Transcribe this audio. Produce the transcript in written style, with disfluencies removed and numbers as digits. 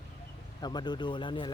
เรามาดูแล้วเนี่ย